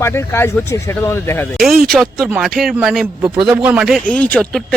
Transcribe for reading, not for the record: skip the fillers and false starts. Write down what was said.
পার্টের কাজ হচ্ছে সেটা তোমাদের দেখাবে। এই চত্বর মাঠের মানে প্রতাপগড় মাঠের এই চত্বরটা।